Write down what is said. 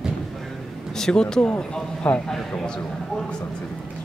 仕事、はい。もちろん奥さんついてくる。